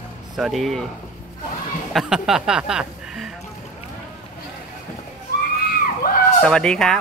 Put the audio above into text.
สวัสดี สวัสดีครับ